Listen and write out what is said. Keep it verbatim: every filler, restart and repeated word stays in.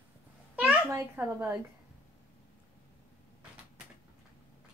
That's my cuddle bug.